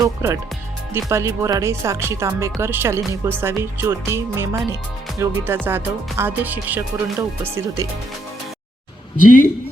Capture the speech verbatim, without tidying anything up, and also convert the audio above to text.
टोकरट, दीपाली बोराडे, साक्षी तांबेकर, शालिनी गोसावी, ज्योती मेमाने, योगिता जाधव आदी शिक्षक वृंद उपस्थित होते. जी.